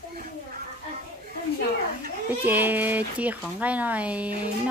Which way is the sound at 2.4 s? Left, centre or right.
Centre.